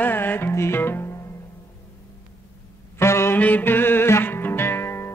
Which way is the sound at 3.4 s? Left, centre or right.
Left.